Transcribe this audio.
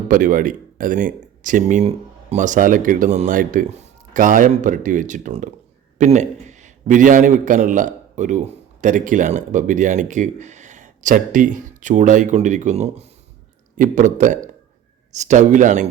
പരിപാടി. അതിന് ചെമ്മീൻ മസാലയൊക്കെ ഇട്ട് നന്നായിട്ട് കായം പുരട്ടി വെച്ചിട്ടുണ്ട്. പിന്നെ ബിരിയാണി വെക്കാനുള്ള ഒരു തിരക്കിലാണ്. അപ്പോൾ ബിരിയാണിക്ക് ചട്ടി ചൂടായിക്കൊണ്ടിരിക്കുന്നു. ഇപ്പുറത്തെ സ്റ്റൗവിലാണെങ്കിൽ.